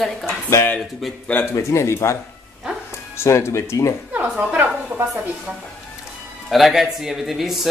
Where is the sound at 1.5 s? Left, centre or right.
Left.